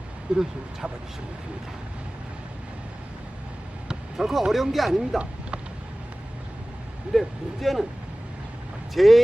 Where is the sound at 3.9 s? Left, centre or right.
Centre.